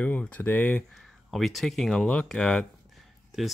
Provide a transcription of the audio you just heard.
Today I'll be taking a look at this